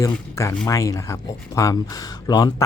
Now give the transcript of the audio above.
รื่องการไหม้นะครับ ความร้อน